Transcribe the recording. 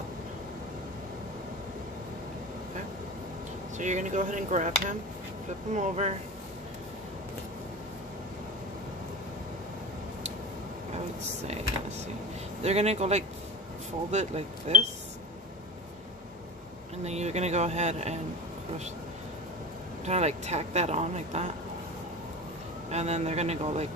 Okay. So you're going to go ahead and grab him, flip him over. I would say, let's see. They're going to go like, fold it like this. And then you're going to go ahead and crush, kind of like tack that on like that. And then they're going to go like